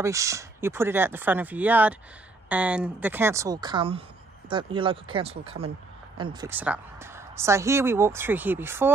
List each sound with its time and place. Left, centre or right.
0.0 s a woman's voice: centre